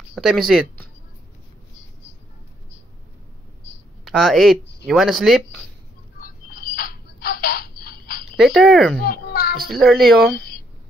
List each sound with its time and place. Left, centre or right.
0.1 s speech: centre
4.0 s speech: centre
6.1 s a sound: left
8.4 s speech: centre
9.0 s a sound: left
9.7 s speech: centre